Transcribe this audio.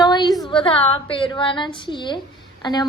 Guys, બધા આ પહેરવાના છીએ અને.